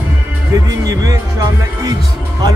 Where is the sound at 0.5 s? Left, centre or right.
Right.